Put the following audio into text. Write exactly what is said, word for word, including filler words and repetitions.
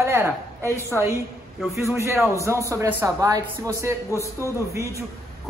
Galera, é isso aí. Eu fiz um geralzão sobre essa bike. Se você gostou do vídeo,